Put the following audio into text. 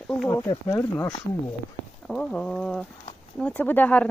Улов. А тепер наш улов. Ого. Ну, це буде гарно.